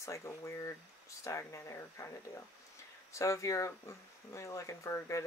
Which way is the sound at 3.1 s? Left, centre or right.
Left.